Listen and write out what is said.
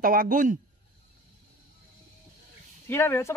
Tawagon. Sige na, be.